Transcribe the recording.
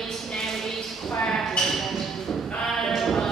His name is Khoa. I am.